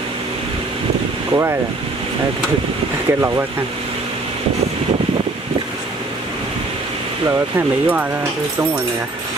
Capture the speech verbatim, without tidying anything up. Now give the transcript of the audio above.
国外的，来给给老外看，老外看没用啊，他这是中文的呀。